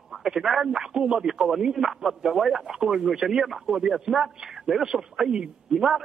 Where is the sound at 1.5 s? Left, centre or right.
Centre.